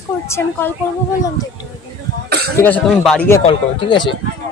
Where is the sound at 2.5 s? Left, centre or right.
Centre.